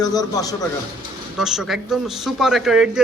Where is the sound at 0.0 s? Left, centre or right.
Centre.